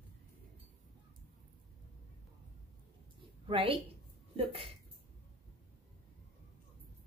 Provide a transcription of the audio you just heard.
Right? Look.